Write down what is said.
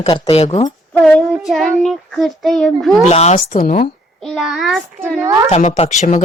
కర్తయగు బ్లాస్తును తమ పక్షముగా.